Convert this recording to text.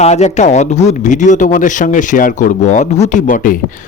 আজ একটা অদ্ভুত ভিডিও তোমাদের সঙ্গে শেয়ার করব। অদ্ভুতই বটে।